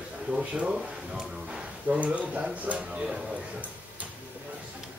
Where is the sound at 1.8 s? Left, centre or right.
Right.